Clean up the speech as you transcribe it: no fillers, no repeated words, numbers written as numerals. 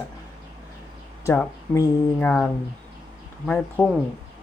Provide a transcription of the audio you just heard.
จะมีงาน ทำให้พุ่ง